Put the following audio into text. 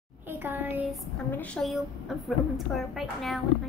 Hey guys, I'm gonna show you a room tour right now with my